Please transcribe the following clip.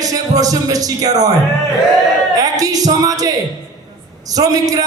সে বৈষম্যের শিকার হয়। একই সমাজে শ্রমিকরা।